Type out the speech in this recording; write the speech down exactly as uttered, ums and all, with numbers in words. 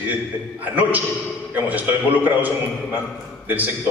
Presidente, anoche hemos estado involucrados en un tema del sector.